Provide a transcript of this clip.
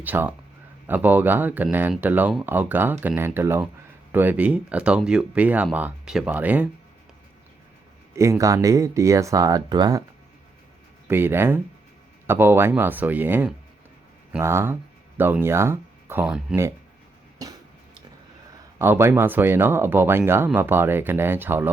6အပေါ်ကဂဏန်းတစ်လုံးအောက်ကဂဏန်းတစ်လုံးတွဲပြီးအသုံးပြုပေးရမှာဖြစ်ပါတယ်။အင်္ဂါနေ့တရက်စာအတွက်ပေတံအပေါ်ပိုင်းမှာဆိုရင်5 3 ညခွန်2အောက်ပိုင်းမှာဆိုရင်တော့အပေါ်ပိုင်းကမပါတဲ့ဂဏန်း6လုံး။